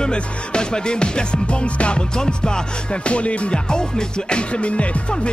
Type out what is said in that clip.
Ist, weil es bei dem die besten Bons gab und sonst war dein Vorleben ja auch nicht so endkriminell. Von